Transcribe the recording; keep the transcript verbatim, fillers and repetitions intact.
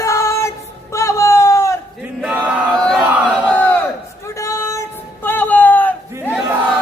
Power! Students power!